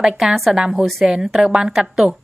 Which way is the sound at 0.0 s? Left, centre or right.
Centre.